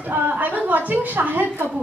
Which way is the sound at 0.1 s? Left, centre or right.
Right.